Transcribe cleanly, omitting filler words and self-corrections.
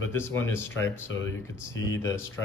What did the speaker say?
But this one is striped, so you could see the stripe.